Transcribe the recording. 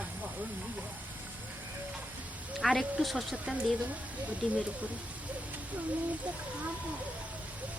আর একটু সর্ষের তেল দিয়ে দেবো ওই ডিমের উপরে।